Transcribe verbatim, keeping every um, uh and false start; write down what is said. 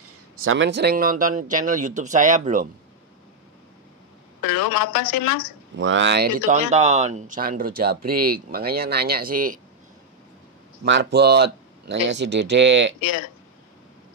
Sampean sering nonton channel YouTube saya belum? Belum, apa sih, Mas? Wah, ya ditonton Sandro Jabrik. Makanya nanya si Marbot, nanya si Dede. Iya.